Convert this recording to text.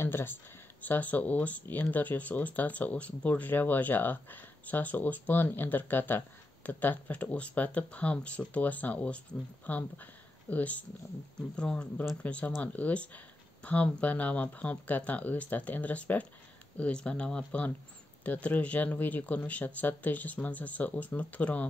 اِنٛدرَس۔ سُہ ہسا اوس اِنٛدُر یُس اوس، تَتھ ہسا اوس بوٚڑ رٮ۪واجا اَکھ۔ سُہ ہسا اوس پانہٕ اِنٛدٕر کَتان تہٕ تَتھ پٮ۪ٹھ اوس پَتہٕ پھمب سُہ توسان اوس۔ پھمب ٲسۍ برٛونٛٹھمہِ زمانہٕ ٲسۍ پھمب بَناوان، پھمب کَتان ٲسۍ تَتھ اِنٛدرَس پٮ۪ٹھ، ٲسۍ بَناوان پَن۔ تہٕ 30 جنؤری 1947 منٛز ہسا اوس نتھوٗ رام۔